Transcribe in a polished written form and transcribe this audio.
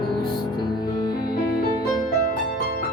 Пусти.